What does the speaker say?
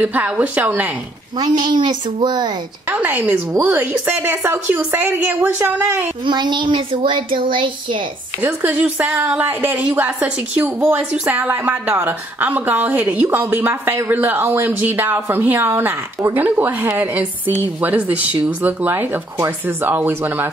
Pie, what's your name? My name is Wood. Your name is Wood. You said that so cute. Say it again. What's your name? My name is Wood Delicious. Just because you sound like that and you got such a cute voice, you sound like my daughter. I'ma go ahead and you gonna be my favorite little OMG doll from here on out. We're gonna go ahead and see what does the shoes look like. Of course, this is always one of my